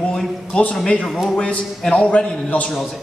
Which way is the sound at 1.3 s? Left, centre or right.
Centre.